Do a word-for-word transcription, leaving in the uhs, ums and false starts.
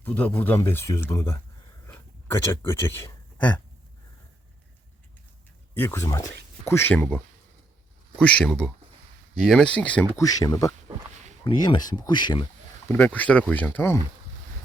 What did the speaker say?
Bu da buradan besliyoruz bunu da. Kaçak göçek. He. İyi kuzum hadi. Kuş yemi bu. Kuş yemi bu. Yiyemezsin ki sen, bu kuş yemi bak. Bunu yiyemezsin, bu kuş yemi. Bunu ben kuşlara koyacağım, tamam mı?